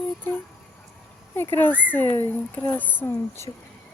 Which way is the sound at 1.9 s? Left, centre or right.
Left.